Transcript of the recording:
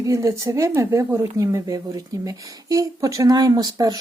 Дві лицевими, виворотніми, виворотніми. І починаємо з першого.